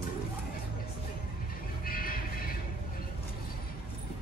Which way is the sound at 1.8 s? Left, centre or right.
Left.